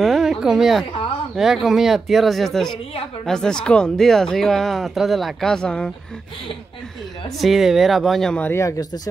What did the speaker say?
Ay, ella comía tierras y hasta escondida se iba atrás de la casa. Mentiroso. Sí, de veras, doña María, que usted se